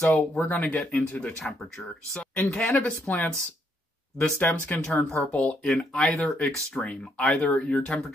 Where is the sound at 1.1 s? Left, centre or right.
Centre.